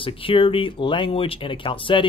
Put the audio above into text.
Security, language, and account settings.